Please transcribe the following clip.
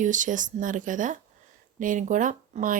Use చేస్తున్నారు కదా, నేను కూడా మా.